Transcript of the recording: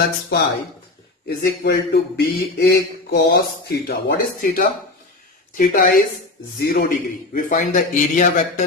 X phi is equal to BA cos theta. What is theta? Theta is 0 degree. We find the area vector.